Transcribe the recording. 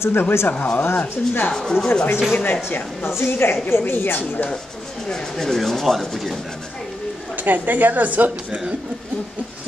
真的非常好啊！真的，你看老师回去跟他讲，老师一改就不一样了。那个人画的不简单的。看大家都说。对啊。